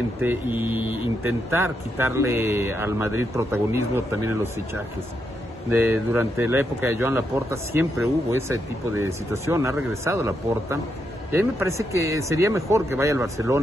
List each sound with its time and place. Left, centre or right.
0.2 s speech: centre
5.8 s speech: centre